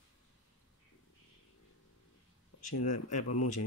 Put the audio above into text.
现在 App 目前。